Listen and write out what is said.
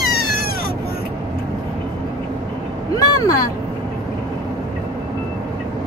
Mama.